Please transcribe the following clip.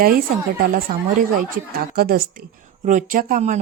संकटाला सामोरे जायची ताकद असते. रोजच्या कामांमध्ये.